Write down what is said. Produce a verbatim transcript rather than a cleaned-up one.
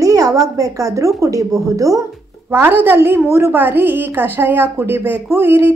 ಯಾವಾಗ ಬೇಕಾದರೂ ಕುಡಿಬಹುದು. ವಾರದಲ್ಲಿ ಮೂರು ಬಾರಿ ಈ ಕಷಾಯ ಕುಡಿಬೇಕು. ಈ ರೀತಿ.